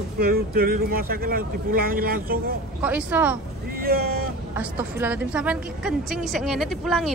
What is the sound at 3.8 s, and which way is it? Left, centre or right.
Speech, right.